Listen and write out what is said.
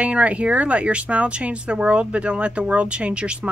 Right here, let your smile change the world, but don't let the world change your smile.